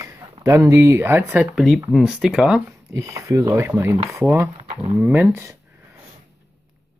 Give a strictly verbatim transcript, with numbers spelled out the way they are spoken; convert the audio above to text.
Dann die allzeit beliebten Sticker. Ich führe sie euch mal eben vor. Moment.